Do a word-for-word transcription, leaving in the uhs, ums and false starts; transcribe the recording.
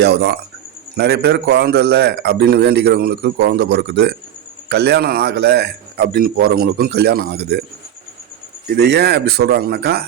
தான். நிறைய பேர் குழந்த இல்லை அப்படின்னு வேண்டிக்கிறவங்களுக்கு குழந்த பிறக்குது. கல்யாணம் ஆகலை அப்படின்னு போகிறவங்களுக்கும் கல்யாணம் ஆகுது. இது ஏன் அப்படி சொல்கிறாங்கனாக்கா.